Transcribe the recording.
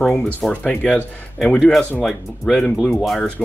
Chrome as far as paint guides, and we do have some like red and blue wires going.